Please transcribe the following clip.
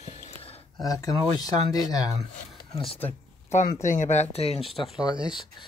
I can always sand it down. That's the fun thing about doing stuff like this.